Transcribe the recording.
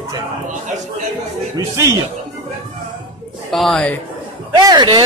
We see you. Bye. There it is.